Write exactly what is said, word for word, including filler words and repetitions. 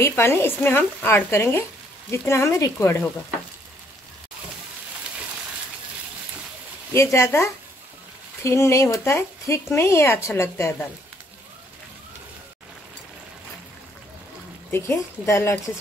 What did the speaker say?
यही पानी इसमें हम ऐड करेंगे जितना हमें रिक्वायर्ड होगा। ये ज़्यादा थिन नहीं होता है, थिक में ये अच्छा लगता है दाल। देखिए दाल अच्छे से।